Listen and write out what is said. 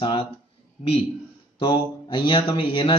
7 બી. તો અહીંયા તમે એના